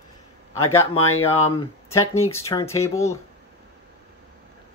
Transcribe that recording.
I got my Technics turntable.